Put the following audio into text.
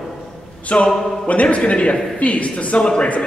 So when there was going to be a feast to celebrate something,